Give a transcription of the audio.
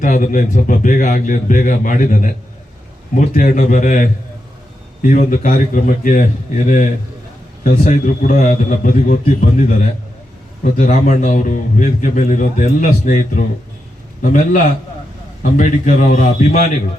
ಅದನ್ನ ಸ್ವಲ್ಪ ಬೇಗ ಆಗಲಿ ಅಂತ ಬೇಗ ಮಾಡಿದ್ದಾನೆ. ಮೂರ್ತಿ ಅಣ್ಣ ಬೇರೆ ಈ ಒಂದು ಕಾರ್ಯಕ್ರಮಕ್ಕೆ ಏನೇ ಕೆಲಸ ಇದ್ರು ಕೂಡ ಅದನ್ನ ಬದಿಗೊತ್ತಿ ಬಂದಿದ್ದಾರೆ. ಮತ್ತೆ ರಾಮಣ್ಣ ಅವರು, ವೇದಿಕೆ ಮೇಲಿರುವಂಥ ಎಲ್ಲ ಸ್ನೇಹಿತರು, ನಮ್ಮೆಲ್ಲ ಅಂಬೇಡ್ಕರ್ ಅವರ ಅಭಿಮಾನಿಗಳು.